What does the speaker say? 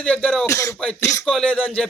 దగ్గర ఒక్క రూపాయి తీసుకోలేదని చెప్పి.